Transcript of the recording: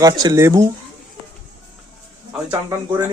কাটছে লেবু। আমি চান টান করে।